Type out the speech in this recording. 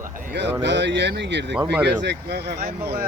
Ya daha yeni girdik. Bir Var mı arıyorsun? gezek bakalım.